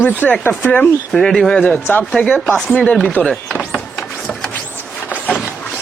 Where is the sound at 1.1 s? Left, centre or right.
Centre.